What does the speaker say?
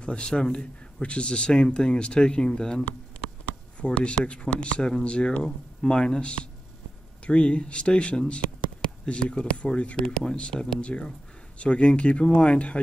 Plus 70, which is the same thing as taking then 46.70 minus 3 stations is equal to 43.70. So again, keep in mind how